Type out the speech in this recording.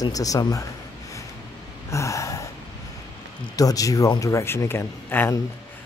Into some dodgy wrong direction again, and